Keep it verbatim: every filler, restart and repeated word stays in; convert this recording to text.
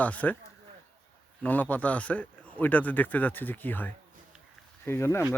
আছে, নলা পাতা আছে, ওইটাতে দেখতে যাচ্ছি যে কি হয়, সেই জন্য আমরা।